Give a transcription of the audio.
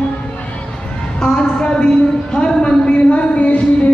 आज का दिन हर मंदिर, हर देश विदेश।